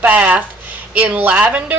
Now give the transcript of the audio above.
Bath in lavender.